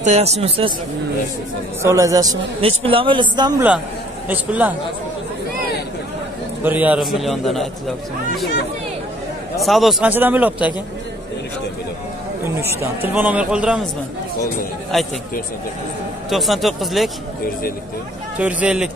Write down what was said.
Yaxshimisiz? Sog'ligingiz yaxshimi? Nechi puldan bo'ldi sizdan bular? Nechi puldan? 1,5 milliondan aytilyapti. Savdosi qanchadan bo'lyapti aka? 13dan bo'lyapti. 13dan. Telefon nomer qoldiramizmi? Qoldiring. Ayting. 99. 99lik 454. 450.